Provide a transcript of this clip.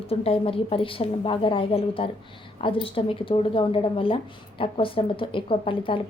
గుర్తుంటాయి మరియు పరీక్షలను బాగా రాయగలుగుతారు. అదృష్టం మీకు తోడుగా ఉండడం వల్ల తక్కువ శ్రమతో ఎక్కువ ఫలితాలు.